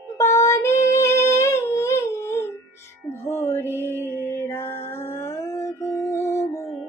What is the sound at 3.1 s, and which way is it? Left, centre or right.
Mantra, left.